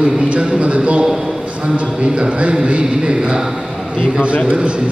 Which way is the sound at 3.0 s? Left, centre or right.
Right.